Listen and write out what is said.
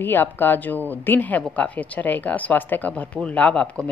भी आपका जो दिन है वो काफ़ी अच्छा रहेगा। स्वास्थ्य का भरपूर लाभ आपको।